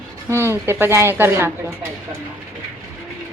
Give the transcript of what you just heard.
તે પછી અહીંયા કરી નાખજો. કરી નાખજો.